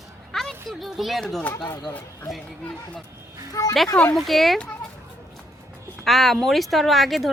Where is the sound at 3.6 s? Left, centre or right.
Left.